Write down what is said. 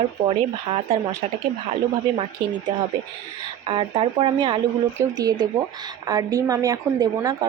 পরে ভাত আর মশলাটাকে ভালোভাবে মাখিয়ে নিতে হবে। আর তারপর আমি আলুগুলোকেও দিয়ে দেবো। আর ডিম আমি এখন দেবো না, কারণ।